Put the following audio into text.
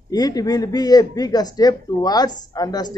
It will be a big step towards understanding।